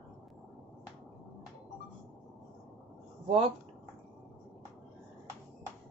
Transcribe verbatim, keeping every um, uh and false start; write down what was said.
Walked.